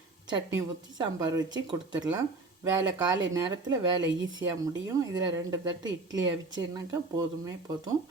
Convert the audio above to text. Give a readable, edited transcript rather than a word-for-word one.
சட்னி ஊற்றி சாம்பார் வச்சு கொடுத்துடலாம். வேலை காலை நேரத்தில் வேலை ஈஸியாக முடியும். இதில் 2 தட்டு இட்லி அவிச்சேன்னாக்கா போதுமே போதும்.